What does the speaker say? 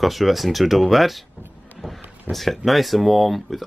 Cross rivets into a double bed. It's kept nice and warm with